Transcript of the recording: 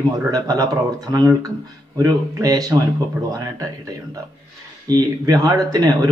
അവരുടെ പല പ്രവർത്തനങ്ങൾക്കും ഒരു ക്ലേശം അനുഭവപ്പെടുവാനായിട്ട് ഇടയുണ്ട്. ഈ വ്യാഴത്തിന് ഒരു